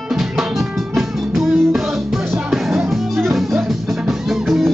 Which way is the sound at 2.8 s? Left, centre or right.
Right.